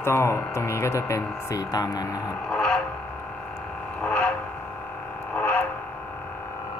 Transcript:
ตรงนี้ก็จะเป็นสีตามนั้นนะครับ